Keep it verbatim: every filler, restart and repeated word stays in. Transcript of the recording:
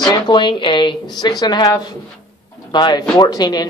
Sampling a six and a half by fourteen inch.